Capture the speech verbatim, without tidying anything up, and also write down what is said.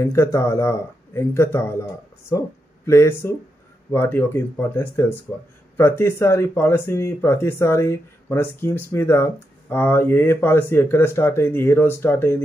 ఎంకతాల ఎంకతాల so place వాటి యొక్క importance తెలుసుకోవాలి. ప్రతిసారి పాలసీని, ప్రతిసారి మన స్కీమ్స్ మీద ఏ ఏ పాలసీ ఎక్కడ స్టార్ట్ అయింది, ఏ రోజు స్టార్ట్ అయింది.